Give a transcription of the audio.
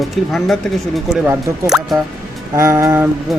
লক্ষ্মীর ভাণ্ডার থেকে শুরু করে বার্ধক্য ভাতা।